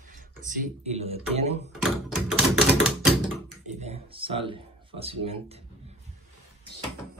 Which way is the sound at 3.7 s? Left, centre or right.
Centre.